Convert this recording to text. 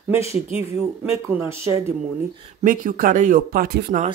Make she give you, make una share the money, make you carry your part. If na.